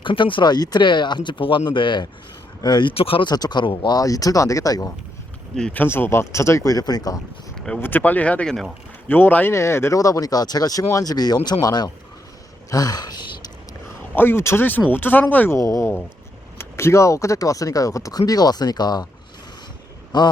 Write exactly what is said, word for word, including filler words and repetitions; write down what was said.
큰 평수라 이틀에 한 집 보고 왔는데, 예, 이쪽 하루 저쪽 하루, 와, 이틀도 안 되겠다 이거. 이 편수 막 젖어 있고 이래 보니까 예, 우째 빨리 해야 되겠네요. 요 라인에 내려오다 보니까 제가 시공한 집이 엄청 많아요. 아, 아 이거 젖어 있으면 어쩌 사는 거야 이거. 비가 엊그저께 왔으니까요. 그것도 큰 비가 왔으니까. 아.